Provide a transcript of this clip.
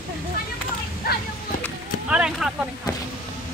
អត់អញថតគាត់អញថត។